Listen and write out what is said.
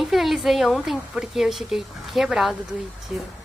Finalizei ontem porque eu cheguei quebrado do retiro.